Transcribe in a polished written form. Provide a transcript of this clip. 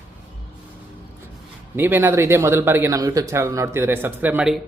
ನೀವೇನಾದರೂ ಇದೇ ಮೊದಲ ಬಾರಿಗೆ ನಮ್ಮ ಯೂಟ್ಯೂಬ್ ಚಾನಲ್ ನೋಡ್ತಿದ್ರೆ ಸಬ್ಸ್ಕ್ರೈಬ್ ಮಾಡಿ.